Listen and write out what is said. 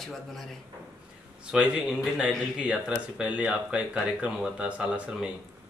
आशीर्वाद बना रहे। स्वाई जी, इंडियन आइडल की यात्रा से पहले आपका एक कार्यक्रम हुआ था सालासर में ही।